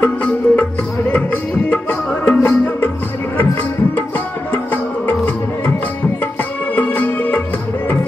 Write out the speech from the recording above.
(no speech)